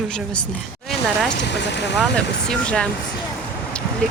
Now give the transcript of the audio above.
Вже весни. Ми нарешті позакривали усі вже.